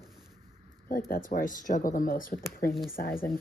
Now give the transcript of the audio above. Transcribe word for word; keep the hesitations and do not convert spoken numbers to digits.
I feel like that's where I struggle the most with the preemie sizing.